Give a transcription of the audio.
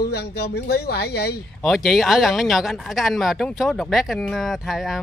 Ăn cơm miễn phí hoài vậy. Ủa chị ở gần cái nhà các anh mà trúng số độc đắc anh thầy.